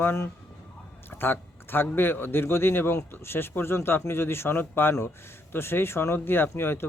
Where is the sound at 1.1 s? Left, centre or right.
Left.